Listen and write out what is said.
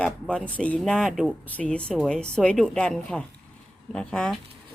กับบอนสีหน้าดุสีสวย สวยดุดันค่ะ นะคะ